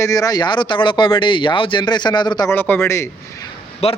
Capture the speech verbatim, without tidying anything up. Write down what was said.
ಇದ್ದೀರಾ, ಯಾರು ತಗೊಳಕೋಬೇಡಿ. ಯಾವ ಜನ್ರೇಷನ್ ಆದರೂ ತಗೊಳಕೋಬೇಡಿ.